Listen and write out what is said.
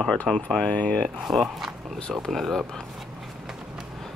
A hard time finding it. Well, I'll just open it up.